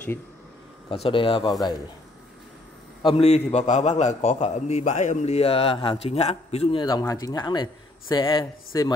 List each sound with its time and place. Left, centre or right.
0.8 s a man's voice: left
3.0 s a man's voice: left